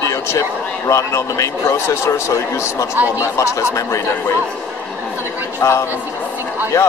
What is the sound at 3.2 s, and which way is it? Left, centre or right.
Speech, left.